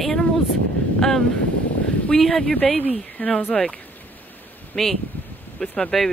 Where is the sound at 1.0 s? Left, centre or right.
Centre.